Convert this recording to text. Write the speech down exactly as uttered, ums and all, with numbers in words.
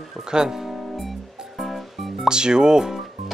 我看九。